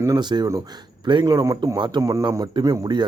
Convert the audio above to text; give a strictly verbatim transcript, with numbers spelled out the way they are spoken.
என்னென்ன செய்ய வேண்டும்? பிளேயிங்களோட மட்டும் மாற்றம் பண்ணால் மட்டுமே முடியாது.